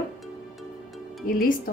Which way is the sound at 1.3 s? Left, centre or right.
Left.